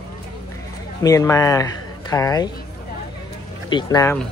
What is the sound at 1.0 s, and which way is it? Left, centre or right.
Speech, centre.